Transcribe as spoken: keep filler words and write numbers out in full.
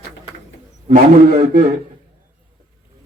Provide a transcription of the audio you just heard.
మామూలుగా అయితే.